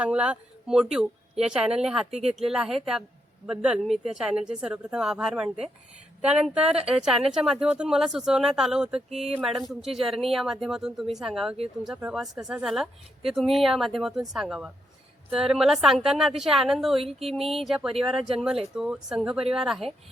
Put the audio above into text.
चांगला मोटिव्ह या चॅनलने हाती घेतलेला आहे, त्याबद्दल मी त्या चॅनलचे सर्वप्रथम आभार मानते. त्यानंतर चॅनलच्या माध्यमातून मला सुचवण्यात आलं होतं की मॅडम, तुमची जर्नी या माध्यमातून तुम्ही सांगावं की तुमचा प्रवास कसा झाला ते तुम्ही या माध्यमातून सांगावा. तर मला सांगताना अतिशय आनंद होईल की मी ज्या परिवारात जन्मले तो संघ परिवार आहे.